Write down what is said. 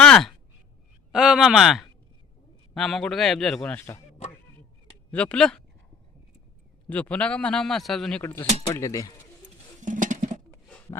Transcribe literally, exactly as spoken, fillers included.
हा अ मामा, मामा कुठं गायब झालं कोणाष्टा? झोपलं? झोपू नका म्हणा, माणसं अजून इकडं तसंच पडले ते.